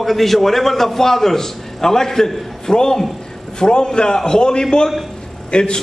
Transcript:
ܩܕܝܫܐ, whatever the fathers elected from the holy book, it's